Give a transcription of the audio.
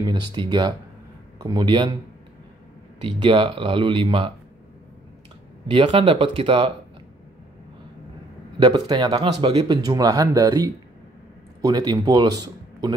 Minus 3, kemudian 3, lalu 5. Dia kan dapat kita nyatakan sebagai penjumlahan dari unit impuls.